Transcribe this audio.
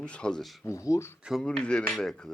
Hazır. Buhur kömür üzerinde yakılır.